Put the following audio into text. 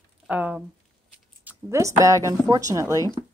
This bag, unfortunately,